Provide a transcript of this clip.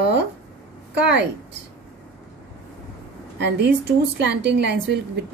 Kite. And these two slanting lines will